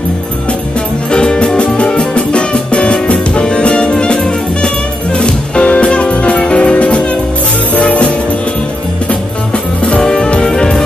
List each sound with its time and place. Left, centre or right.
1.1 s music: centre
9.8 s music: centre